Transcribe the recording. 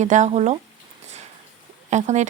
দেওয়া হলো। এখন এটা।